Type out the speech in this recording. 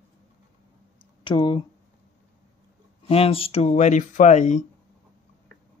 To verify.